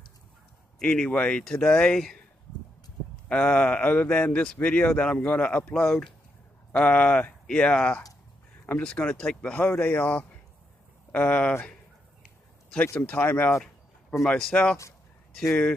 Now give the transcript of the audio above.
Anyway, today, other than this video that I'm going to upload, yeah, I'm just going to take the whole day off, take some time out for myself to